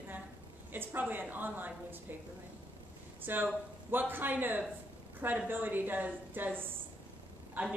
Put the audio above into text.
That? It's probably an online newspaper, right? So what kind of credibility does a